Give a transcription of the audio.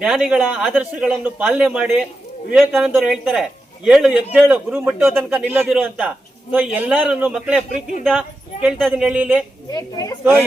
ಜ್ಞಾನಿಗಳ ಆದರ್ಶಗಳನ್ನು ಪಾಲನೆ ಮಾಡಿ. ವಿವೇಕಾನಂದರು ಹೇಳ್ತಾರೆ, ಏಳು ಎದ್ದೇಳು, ಗುರು ಮುಟ್ಟೋ ತನಕ ನಿಲ್ಲದಿರು ಅಂತ. ಸೊ ಎಲ್ಲರನ್ನು ಮಕ್ಕಳೇ ಪ್ರೀತಿಯಿಂದ ಕೇಳ್ತಾ ಇದೀನಿ, ಹೇಳಿ ಇಲ್ಲಿ. ಸೊ.